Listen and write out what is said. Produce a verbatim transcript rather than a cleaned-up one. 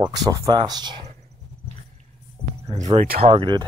Works so fast. And it's very targeted.